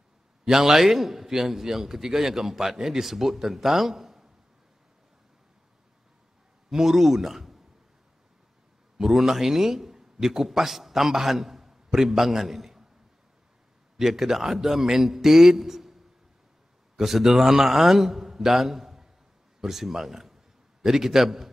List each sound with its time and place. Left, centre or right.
0.5 s a man's voice: centre
6.7 s a man's voice: centre
7.2 s a sound: centre
8.9 s a man's voice: centre
13.9 s a man's voice: centre